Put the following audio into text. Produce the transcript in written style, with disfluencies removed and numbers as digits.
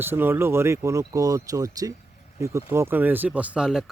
వాళ్ళు వరి కొనుక్కోవచ్చు వచ్చి మీకు తూకం వేసి బస్తాల లెక్క.